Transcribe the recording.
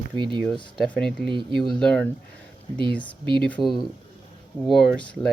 Videos, definitely you learn these beautiful words.